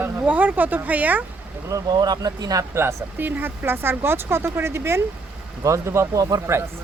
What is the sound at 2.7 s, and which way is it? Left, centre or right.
Speech, right.